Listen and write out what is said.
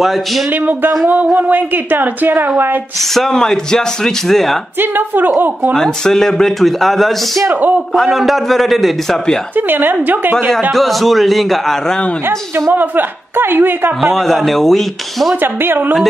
Nyo limo gangwu wun weng ki i taun ocito awac. Some might just reach there Ci nongo pud oo kunu. And celebrate with others. Ocito oo And on that very day they disappear. Ci nino en jo But there are those who linger around Ento jo mo ma pud ka ywe ka more than a week. Mogo cabit And